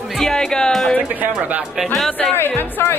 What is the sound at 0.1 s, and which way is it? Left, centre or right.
Speech, centre.